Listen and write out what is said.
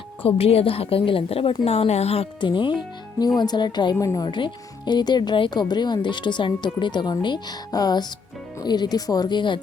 ಕೊಬ್ಬರಿ ಅದು ಹಾಕಂಗಿಲ್ಲ ಅಂತಾರೆ, ಬಟ್ ನಾನು ಹಾಕ್ತೀನಿ. ನೀವು ಒಂದ್ಸಲ ಟ್ರೈ ಮಾಡಿ ನೋಡಿರಿ. ಈ ರೀತಿ ಡ್ರೈ ಕೊಬ್ಬರಿ ಒಂದಿಷ್ಟು ಸಣ್ಣ ತುಕಡಿ ತೊಗೊಂಡು ಈ ರೀತಿ ಫೋರ್ಕಿಗೆ.